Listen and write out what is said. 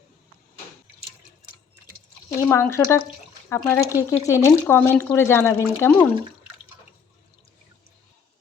এই মাংসটা আপনারা কে কে চেনেন কমেন্ট করে জানাবেন, কেমন?